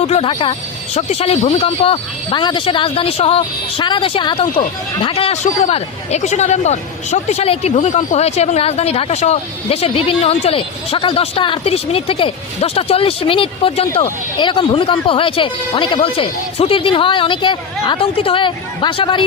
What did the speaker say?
উঠল ঢাকা। শক্তিশালী ভূমিকম্প, বাংলাদেশের রাজধানী সহ সারা দেশে আতঙ্ক। ঢাকায় আজ শুক্রবার 21শে নভেম্বর শক্তিশালী একটি ভূমিকম্প হয়েছে এবং রাজধানী ঢাকা সহ দেশের বিভিন্ন অঞ্চলে সকাল 10টা 38 মিনিট থেকে 10টা 40 মিনিট পর্যন্ত এরকম ভূমিকম্প হয়েছে। অনেকে বলছে ছুটির দিন হয়, অনেকে আতঙ্কিত হয়ে বাসা বাড়ি।